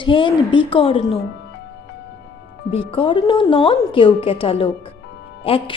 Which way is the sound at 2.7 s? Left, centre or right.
Left.